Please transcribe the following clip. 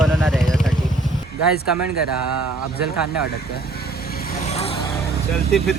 बनवणार आहे यासाठी. गाईज, कमेंट करा, अफजल खान नाही वाटत का? चलती फिर.